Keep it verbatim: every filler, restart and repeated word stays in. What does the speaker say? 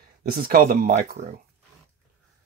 This is called the Micro.